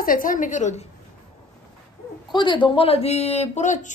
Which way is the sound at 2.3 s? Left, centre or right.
Centre.